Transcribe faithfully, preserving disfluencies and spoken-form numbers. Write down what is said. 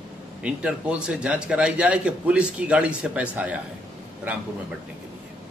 Interpole से जांच कराई जाए कि पुलिस की गाड़ी से पैसा आया है रामपुर में बंटने के लिए।